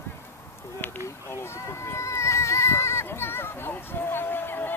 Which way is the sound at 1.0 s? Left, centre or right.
Left.